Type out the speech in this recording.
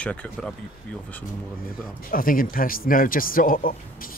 Check out, but you obviously know more than me about that. I think in past, no, just.